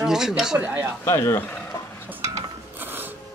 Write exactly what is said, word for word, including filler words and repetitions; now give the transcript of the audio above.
你吃你吃。来一只。